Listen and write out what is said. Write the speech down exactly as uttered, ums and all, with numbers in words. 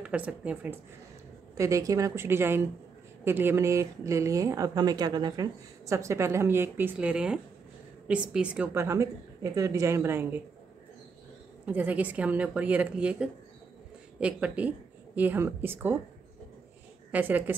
कर सकते हैं फ्रेंड्स। तो ये देखिए मैंने कुछ डिज़ाइन के लिए मैंने ये ले लिए हैं। अब हमें क्या करना है फ्रेंड्स, सबसे पहले हम ये एक पीस ले रहे हैं। इस पीस के ऊपर हम एक, एक डिज़ाइन बनाएंगे। जैसे कि इसके हमने ऊपर ये रख ली एक एक पट्टी, ये हम इसको ऐसे रख के।